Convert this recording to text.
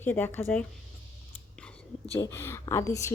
দেখা যায় যে আদি।